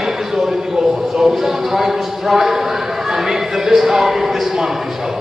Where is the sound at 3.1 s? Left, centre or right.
Centre.